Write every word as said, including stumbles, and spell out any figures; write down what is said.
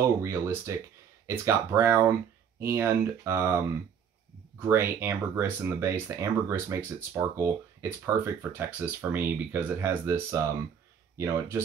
Realistic. It's got brown and um, gray ambergris in the base. The ambergris makes it sparkle. It's perfect for Texas for me because it has this, um, you know, it just